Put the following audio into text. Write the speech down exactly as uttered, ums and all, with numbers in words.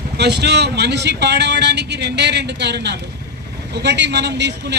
First మనిషి పాడవడానికి రెండే రెండు కారణాలు. ఒకటి మనం తీసుకునే.